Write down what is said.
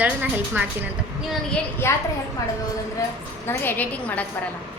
ನಾ ಹೆಲ್ಪ್ ಮಾಡ್ತೀನಿ ಅಂತ. ನೀವು ನನಗೆ ಏನು ಯಾವ ಥರ ಹೆಲ್ಪ್ ಮಾಡೋದು ಅಂದ್ರೆ, ನನಗೆ ಎಡಿಟಿಂಗ್ ಮಾಡೋಕ್ಕೆ ಬರಲ್ಲ.